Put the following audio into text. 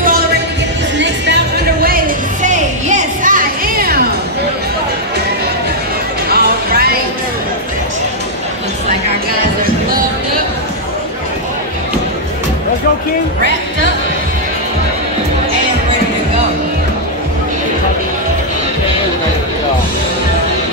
All ready to get this next bout underway? Say yes, I am. All right. Looks like our guys are gloved up. Let's go, King. Wrapped up and ready to go.